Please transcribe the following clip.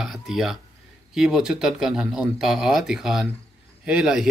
A ti a, keyboard chu tan kan han on ta a tikhan helai.